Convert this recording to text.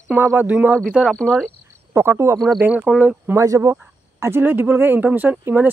মাহ বা 2 মাহৰ ভিতৰত আপোনাৰ টকাটো আপোনাৰ বেংক একাউণ্টলৈ সোমাই যাব। আজিলৈ দিবলগীয়া ইনফৰমেশ্যন ইমানে।